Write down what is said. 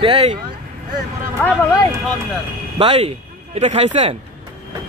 এই ভাই, এটা খাইছেন?